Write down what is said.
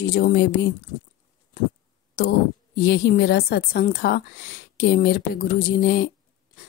चीज़ों में भी। तो यही मेरा सत्संग था कि मेरे पे गुरुजी ने।